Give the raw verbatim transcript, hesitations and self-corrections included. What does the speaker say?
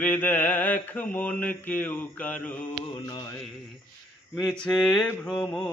দেখ মন কেউ কারো নয়, মিছে ভ্রম।